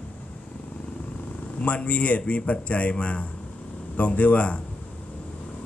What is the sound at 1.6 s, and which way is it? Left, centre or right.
Speech, left.